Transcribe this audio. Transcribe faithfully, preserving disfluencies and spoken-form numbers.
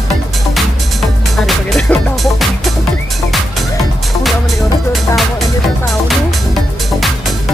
Ari pa gid daw. Wala man ni oras doon tamo na kita tao no.